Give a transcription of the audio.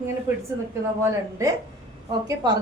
ഇങ്ങനെ പിടിച്ച് നിൽക്കുന്ന പോലെ ഉണ്ട്. ഓക്കെ.